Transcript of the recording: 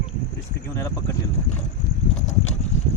Risk घेऊन याला पकडलेलं आहे.